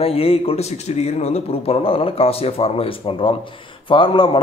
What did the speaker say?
A equal to 60 டிகிரின்னு வந்து prove பண்ணணும். அதனால் cos A formula use பண்ணுறோம். ஃபார்முலா.